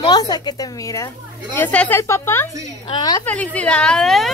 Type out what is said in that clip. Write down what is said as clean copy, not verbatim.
Hermosa que te mira. ¿Y usted es el papá? Sí. Ah, felicidades.